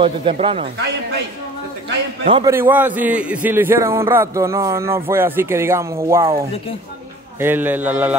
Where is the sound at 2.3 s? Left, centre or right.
Centre.